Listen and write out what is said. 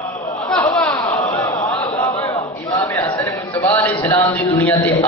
امام حسن مجتبیٰ علیہ السلام دی دنیا تے۔